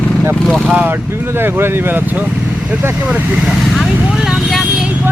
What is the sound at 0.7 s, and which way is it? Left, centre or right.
Speech, right.